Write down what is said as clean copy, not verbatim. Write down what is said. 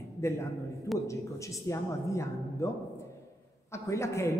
Dell'anno liturgico, ci stiamo avviando a quella che è